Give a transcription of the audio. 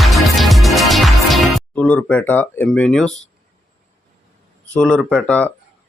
Sullurpeta MB news. Sullurpeta.